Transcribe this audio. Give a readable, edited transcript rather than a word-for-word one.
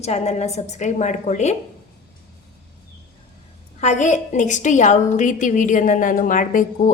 ಚಾನಲ್ನ ಸಬ್ಸ್ಕ್ರೈಬ್ ಮಾಡ್ಕೊಳ್ಳಿ. ಹಾಗೆ ನೆಕ್ಸ್ಟು ಯಾವ ರೀತಿ ವಿಡಿಯೋನ ನಾನು ಮಾಡಬೇಕು.